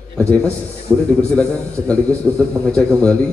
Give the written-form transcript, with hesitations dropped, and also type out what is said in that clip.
Mas Mas, boleh dipersilakan sekaligus untuk mengecek kembali.